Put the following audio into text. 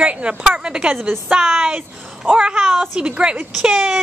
Great in an apartment because of his size, or a house. He'd be great with kids.